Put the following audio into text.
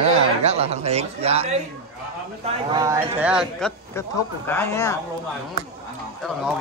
Rất là thân thiện. Dạ. Em sẽ kết thúc một cái nha. Rất là ngon.